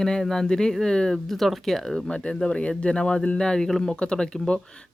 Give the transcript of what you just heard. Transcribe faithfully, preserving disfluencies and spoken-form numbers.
ഇങ്ങനെ നന്ദിനി ഇത് തുടയ്ക്കുക, മറ്റേ എന്താ പറയുക, ജനവാതിലിന്റെ അഴികളും ഒക്കെ തുടയ്ക്കുമ്പോൾ.